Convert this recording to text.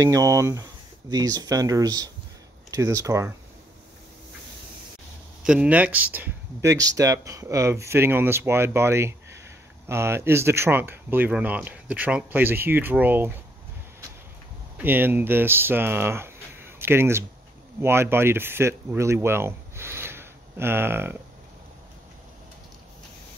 On these fenders to this car. The next big step of fitting on this wide body is the trunk, believe it or not. The trunk plays a huge role in this getting this wide body to fit really well.